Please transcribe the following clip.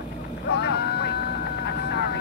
Oh, no, wait. I'm sorry.